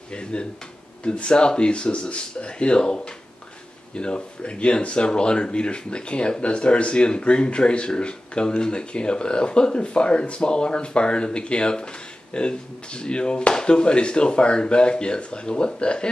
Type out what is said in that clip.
And then to the southeast is a hill, you know, again, several hundred meters from the camp. And I started seeing green tracers coming in the camp. And I thought, what, they're firing, small arms firing in the camp. And, you know, nobody's still firing back yet. It's like, what the